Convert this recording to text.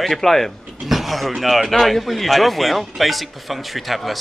Do you play them? No, no, no. No, you drum well. Basic perfunctory tabla.